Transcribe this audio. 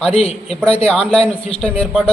అది ఎప్పుడైతే online system ఏర్పడ్డదో.